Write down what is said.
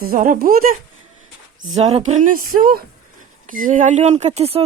Зараз буде. Зараз принесу. Каже, Альонка, ти.